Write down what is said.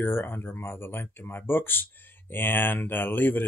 Here under the link to my books, and leave it.